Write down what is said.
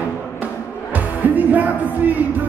And you have to see.